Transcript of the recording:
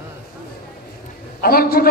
আমার ছোট।